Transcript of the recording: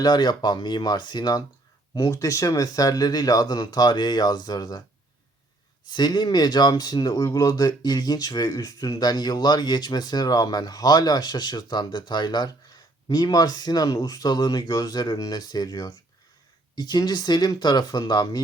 Yapan Mimar Sinan, muhteşem eserleriyle adını tarihe yazdırdı. Selimiye Camisi'nde uyguladığı ilginç ve üstünden yıllar geçmesine rağmen hala şaşırtan detaylar, Mimar Sinan'ın ustalığını gözler önüne seriyor. İkinci Selim tarafından.